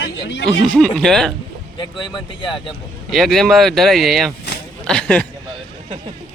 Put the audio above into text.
હે? એક ડોહીમન થઈ જાય જમ્બો. એક જેમ ધરાઈ જાય એમ.